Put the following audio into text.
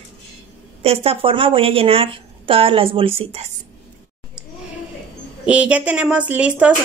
De esta forma voy a llenar todas las bolsitas. Y ya tenemos listos.